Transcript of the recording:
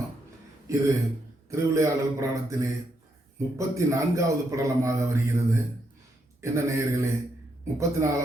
இது திருவிளையாடல் புராணத்திலே 34வது படலமாக வருகிறது. என்ன நேயர்களே, 34.